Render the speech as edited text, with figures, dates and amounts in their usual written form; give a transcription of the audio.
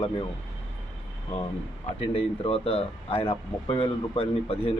మేము అటెండ్ అయిన తర్వాత ఆయన 30,000 రూపాయలని 15